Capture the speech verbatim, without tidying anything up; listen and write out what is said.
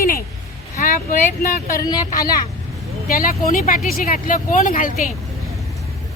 हा प्रयत्न करण्यात आला. त्याला कोणी पाठीशी घातलं, कोण घालते?